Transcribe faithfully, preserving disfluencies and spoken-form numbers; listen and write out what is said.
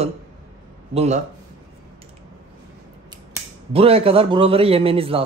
Bununla. Buraya kadar buraları yemeniz lazım.